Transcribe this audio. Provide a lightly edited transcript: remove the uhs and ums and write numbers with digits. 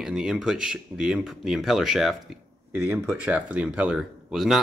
And the impeller shaft, the input shaft for the impeller was not